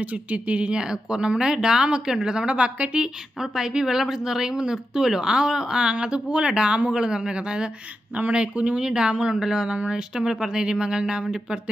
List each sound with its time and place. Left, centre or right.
0.0 s speech: right
0.8 s speech: right
3.3 s speech: right
8.8 s speech: right